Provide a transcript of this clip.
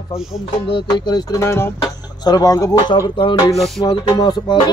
शङ्खं सन्दधति करे स्त्रीनयनां सर्वाङ्गभूषावृतां नीलस्मादुमासपाद।